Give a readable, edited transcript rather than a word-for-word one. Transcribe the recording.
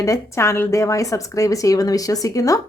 എന്റെ ചാനൽ ദയവായി സബ്സ്ക്രൈബ് ചെയ്യുമെന്ന് വിശ്വസിക്കുന്നു.